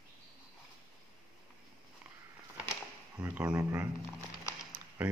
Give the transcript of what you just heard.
সমীকৰণৰ পৰা।